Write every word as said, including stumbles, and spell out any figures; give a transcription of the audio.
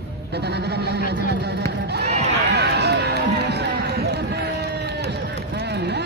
Kita nantikan lagi.